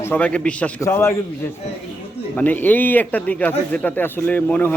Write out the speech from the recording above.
সবাইকে বিশ্বাস করতো। সবাইকে বিশ্বাস করতো। মানে এই একটা দিক আছে যেটাতে আসলে মনে হয়।